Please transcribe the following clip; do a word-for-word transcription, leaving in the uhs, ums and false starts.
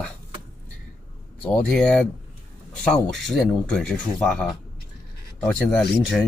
昨天上午十点钟准时出发哈，到现在凌晨。